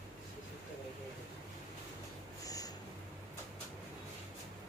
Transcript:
শেষেরটা by করে।